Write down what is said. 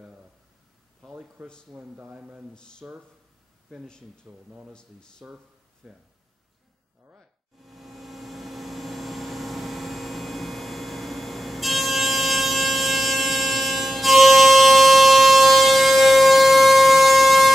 Polycrystalline diamond surf finishing tool known as the Surfin. All right.